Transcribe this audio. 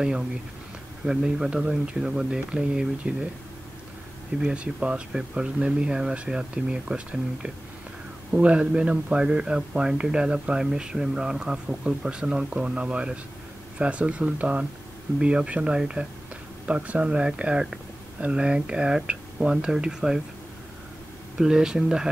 ही होंगी। अगर नहीं पता तो इन चीज़ों को देख लें, ये भी चीज़ें PPSC past papers में भी हैं, वैसे आती भी है क्वेश्चन इनके। Who has been appointed as a Prime Minister Imran Khan focal person on coronavirus? Faisal Sultan, B option right है। Pakistan rank at 135 place in the।